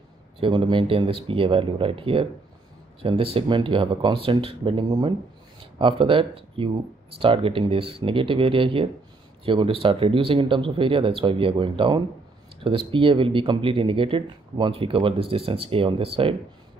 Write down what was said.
So you're going to maintain this PA value right here. So in this segment you have a constant bending moment. After that you start getting this negative area here. So you're going to start reducing in terms of area. That's why we are going down. So this PA will be completely negated once we cover this distance A on this side.